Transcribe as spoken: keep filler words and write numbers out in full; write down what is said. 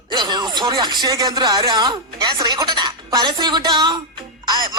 Sorry, Akshaya കേന്ദ്രം ആരാ? ഞാൻ ശ്രീകുട്ടനാ. പല ശ്രീകുട്ടാ. ആ,